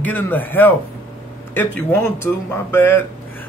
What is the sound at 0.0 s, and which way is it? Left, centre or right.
A man's voice, centre.